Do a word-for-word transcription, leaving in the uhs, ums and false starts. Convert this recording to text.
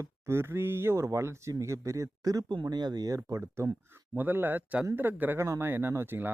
பெரிய ஒரு வளர்ச்சி, மிகப்பெரிய திருப்பு முனையை அது ஏற்படுத்தும். முதல்ல சந்திர கிரகணம்னா என்னன்னு வச்சிங்களா.